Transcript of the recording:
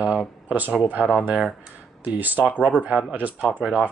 Put a Sohebo pad on there. The stock rubber pad I just popped right off.